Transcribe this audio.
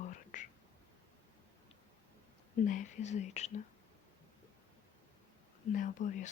Поруч. Не фізично, не обов'язково.